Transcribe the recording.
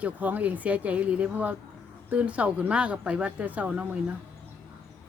เจ้าของเองเสียใจอีหลีเด้เพราะว่าตื่นเช้าขึ้นมาก็ไปวัดแต่เช้าเนาะมื้อเนาะ